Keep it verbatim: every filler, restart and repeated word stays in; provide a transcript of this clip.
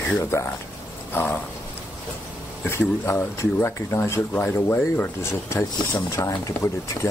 Hear that. Uh, if you uh, do you recognize it right away, or does it take you some time to put it together?